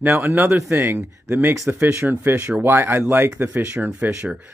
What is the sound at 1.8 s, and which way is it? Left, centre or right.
Speech, right.